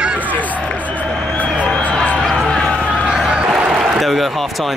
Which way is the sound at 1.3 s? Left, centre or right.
Left.